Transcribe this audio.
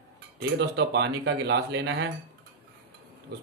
ठीक है दोस्तों, पानी का गिलास लेना है, उस।